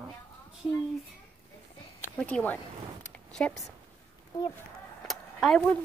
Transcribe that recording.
Cheese. What do you want? Chips? Yep. I would.